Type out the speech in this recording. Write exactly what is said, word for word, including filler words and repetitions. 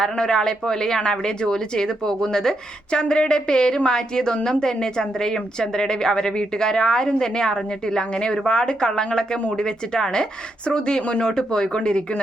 ഒരാളെ പോലെയാണ് അവിടെ ജോലി ചെയ്ത് പോകുന്നത്. ചന്ദ്രയുടെ പേര് മാറ്റിയതൊന്നും തന്നെ ചന്ദ്രയും ചന്ദ്രയുടെ അവരെ വീട്ടുകാരും തന്നെ അറിഞ്ഞിട്ടില്ല. അങ്ങനെ ഒരുപാട് കള്ളങ്ങളൊക്കെ മൂടി വെച്ചിട്ടാണ് ശ്രുതി മുന്നോട്ട് പോയിക്കൊണ്ടിരിക്കുന്നത്.